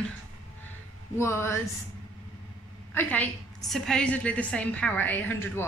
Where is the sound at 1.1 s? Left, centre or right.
Centre.